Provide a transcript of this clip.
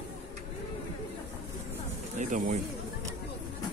И домой.